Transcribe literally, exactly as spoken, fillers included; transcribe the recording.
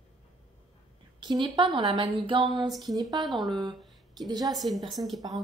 Qui n'est pas dans la manigance, qui n'est pas dans le... Qui, déjà, c'est une personne qui n'est pas